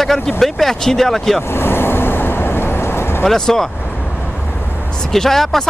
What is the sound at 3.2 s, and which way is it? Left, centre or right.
Speech, centre.